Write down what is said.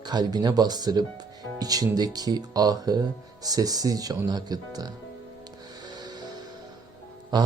Kalbine bastırıp içindeki ahı sessizce ona akıttı.